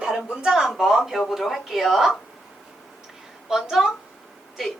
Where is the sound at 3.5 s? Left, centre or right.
Centre.